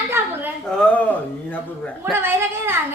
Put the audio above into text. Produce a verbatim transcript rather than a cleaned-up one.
சாப்பிடுறேன். ஓ, நீ சாப்பிடுற. உங்களோட வயிறக்கே தானே.